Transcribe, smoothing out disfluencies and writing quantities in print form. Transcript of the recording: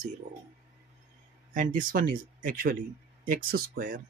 0. And this one is actually x square.